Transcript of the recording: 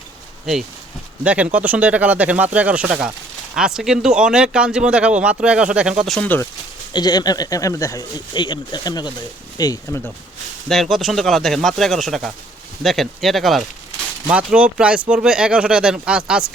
এই দেখেন কত সুন্দর একটা কালার দেখেন, মাত্র 1100 টাকা। আজকে কিন্তু অনেক কাঞ্জিভরম দেখাবো, মাত্র 1100। দেখেন কত সুন্দর, এই যে এমনি দেখাই, এই এমনি করে দাও, এই এমনি দাও। দেখেন কত সুন্দর কালার দেখেন, মাত্র 1100 টাকা। দেখেন এটা কালার, মাত্র প্রাইস পড়বে 1100 টাকা। দেখেন আজকে।